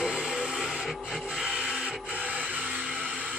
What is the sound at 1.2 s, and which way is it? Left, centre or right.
Printer, right.